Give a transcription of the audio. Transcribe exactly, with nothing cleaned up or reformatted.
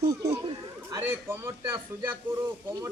আরে কোমরটা সোজা করো, কোমর।